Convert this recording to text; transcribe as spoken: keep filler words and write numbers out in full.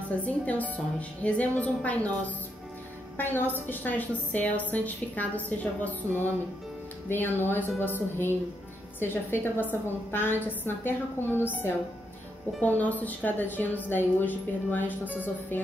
Nossas intenções. Rezemos um Pai Nosso. Pai nosso que estais no céu, santificado seja o vosso nome. Venha a nós o vosso reino. Seja feita a vossa vontade, assim na terra como no céu. O pão nosso de cada dia nos dai hoje, perdoai as nossas ofensas,